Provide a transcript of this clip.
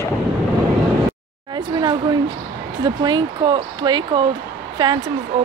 Guys, we're now going to the play called Phantom of